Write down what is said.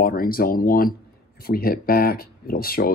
Watering zone 1. If we hit back, it'll show